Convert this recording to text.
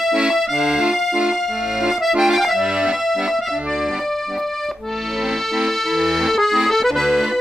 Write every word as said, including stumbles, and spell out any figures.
(no speech)